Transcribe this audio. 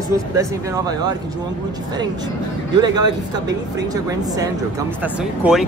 Pessoas pudessem ver Nova York de um ângulo diferente. E o legal é que fica bem em frente à Grand Central, que é uma estação icônica.